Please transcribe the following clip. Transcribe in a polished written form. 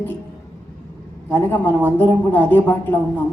కనుక మనం అందరం కూడా అదే బాటలో ఉన్నాము.